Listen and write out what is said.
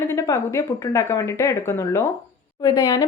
ഇതിന്റെ പകുതിയെ പുട്ടുണ്ടാക്കാൻ വേണ്ടിയിട്ട് എടുക്കുന്നുള്ളൂ. ഇപ്പോൾ ഇത് ഞാൻ